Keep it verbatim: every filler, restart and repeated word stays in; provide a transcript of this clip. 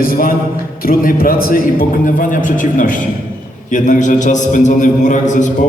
Wyzwań, trudnej pracy i pokonywania przeciwności. Jednakże czas spędzony w murach zespołu.